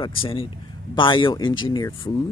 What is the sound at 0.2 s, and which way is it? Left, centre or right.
Speech, left.